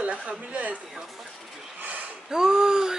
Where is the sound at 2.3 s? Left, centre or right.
Centre.